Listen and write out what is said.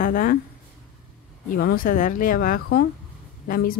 Y vamos a darle abajo la misma.